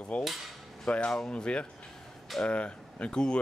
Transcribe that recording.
Vol per jaar ongeveer. Een koe.